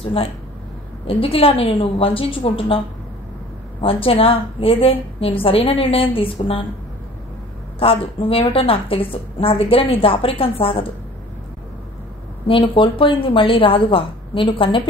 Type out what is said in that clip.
ఎందుకిలా నేను నువ్వు వంచుకుంటున్నావు? వంచనా? లేదే, నేను సరైన నిర్ణయం తీసుకున్నాను. కాదు, నువ్వేమిటో నాకు తెలుసు. నా దగ్గర నీ దాపరికం సాగదు. నేను కోల్పోయింది మళ్ళీ రాదుగా. నేను కన్నె.